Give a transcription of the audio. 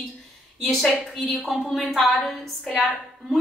E achei que iria complementar, se calhar, muito.